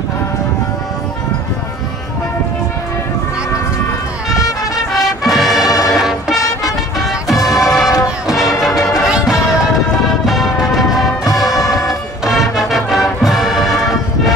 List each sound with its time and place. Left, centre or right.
4.9 s music: centre
5.6 s music: left
5.9 s music: centre
8.7 s music: left
9.0 s music: centre